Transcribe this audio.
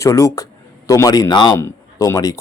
চলুক তোমারই নাম, তোমারই।